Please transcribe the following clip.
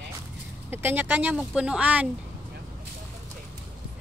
Nagkanya-kanya magpunuan.